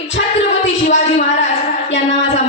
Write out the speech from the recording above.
छत्रपती शिवाजी महाराज यांना माझा.